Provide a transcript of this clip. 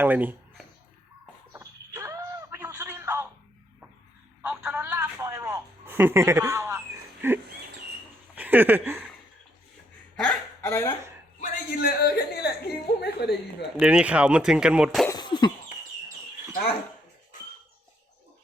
เลยนี่ ไปอยู่สุรินทร์ออกถนนลาบปล่อยบอก ข่าวอ่ะ ฮะ อะไรนะ ไม่ได้ยินเลยเออแค่นี้แหละพี่ไม่เคยได้ยินว่ะ เดี๋ยวนี้ข่าวมันถึงกันหมด ฮะ